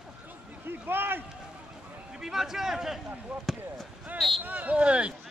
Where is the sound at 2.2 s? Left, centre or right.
Centre.